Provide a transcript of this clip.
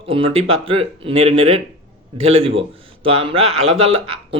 অন্যটি পাত্রে নেড়ে নেড়ে ঢেলে দিব। তো আমরা আলাদা।